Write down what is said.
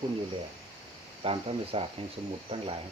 คุณอยู่แล้ว ตามธรรมชาติแห่งสมมุติทั้งหลาย